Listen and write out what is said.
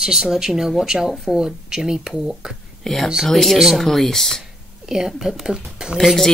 Just to let you know, watch out for Jimmy Pork. Yeah, police eating police. Yeah, but police. Pigs.